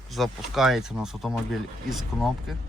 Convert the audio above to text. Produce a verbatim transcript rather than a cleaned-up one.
Запускається у нас автомобіль із кнопки.